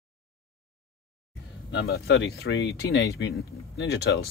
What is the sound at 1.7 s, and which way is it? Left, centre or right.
Speech, left.